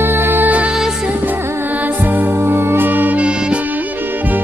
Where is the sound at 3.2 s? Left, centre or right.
Centre.